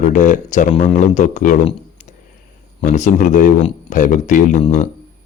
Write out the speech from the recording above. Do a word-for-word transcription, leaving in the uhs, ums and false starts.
അവരുടെ ചർമ്മങ്ങളും ത്വക്കുകളും മനസ്സും ഹൃദയവും ഭയഭക്തിയിൽ നിന്ന്.